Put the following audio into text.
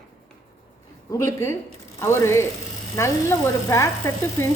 உங்களுக்கு ஒரு நல்ல ஒரு பேக் தட்டு.